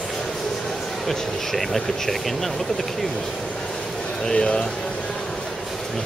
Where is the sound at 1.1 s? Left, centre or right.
Centre.